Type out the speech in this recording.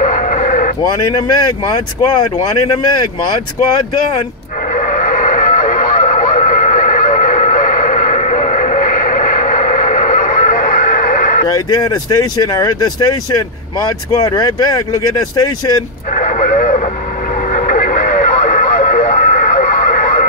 One in the meg, Mod Squad. One in the meg, Mod Squad gone. Right there, the station. I heard the station. Mod Squad right back. Look at the station. Coming up.